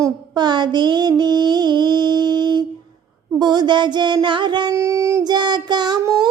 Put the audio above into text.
పదిని బుధజన రంజకము.